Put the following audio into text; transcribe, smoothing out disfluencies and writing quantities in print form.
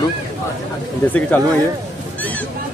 जैसे कि चालू है ये।